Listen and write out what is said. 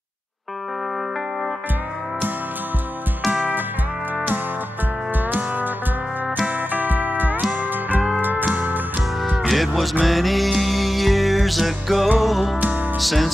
It was many years ago since.